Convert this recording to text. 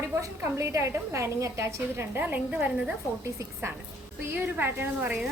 Body portion complete ആയിട്ടും lining attach ചെയ്തിട്ടുണ്ട്. Length വരുന്നത് 46 ആണ്. അപ്പോൾ ഈ ഒരു പാറ്റേൺ എന്ന് പറയുന്നത്.